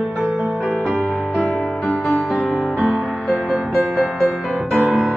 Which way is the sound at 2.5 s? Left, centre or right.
Left.